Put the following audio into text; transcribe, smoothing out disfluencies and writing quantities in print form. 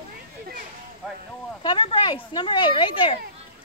Cover Bryce, number 8, right there.